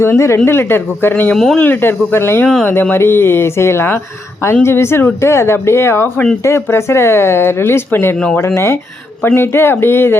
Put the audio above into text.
இது வந்து 2 litre cooker. நீங்கள் 3 லிட்டர் குக்கர்லேயும் இதே மாதிரி செய்யலாம். 5 விசில் விட்டு அதை அப்படியே ஆஃப் பண்ணிட்டு ப்ரெஷரை ரிலீஸ் பண்ணிடணும். உடனே பண்ணிவிட்டு அப்படியே இதை.